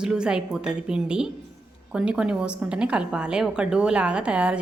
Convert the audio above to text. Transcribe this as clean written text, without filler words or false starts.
Loose అయిపోతుంది పిండి. కొన్ని కొన్ని పోసుకుంటేనే కలపాలి. ఒక డో లాగా తయారు.